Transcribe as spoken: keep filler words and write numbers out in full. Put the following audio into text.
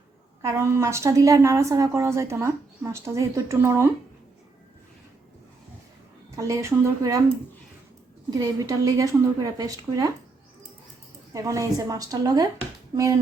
কারণ মাছটা দিলে আর নাড়াচাড়া করা যেত না, মাছটা যেহেতু একটু নরম। তার লেগে সুন্দর করে গ্রেভিটার লেগে সুন্দর করে পেস্ট করে এখন এই যে মাছটার লগে মেরে।